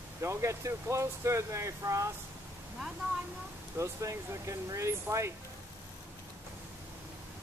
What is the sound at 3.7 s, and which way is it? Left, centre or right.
Speech, right.